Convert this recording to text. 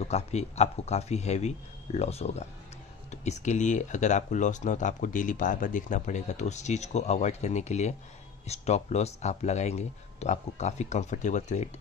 तो आपको काफ़ी हैवी लॉस होगा। तो इसके लिए अगर आपको लॉस ना हो तो आपको डेली बार बार देखना पड़ेगा। तो उस चीज़ को अवॉइड करने के लिए स्टॉप लॉस आप लगाएंगे तो आपको काफ़ी कंफर्टेबल ट्रेड।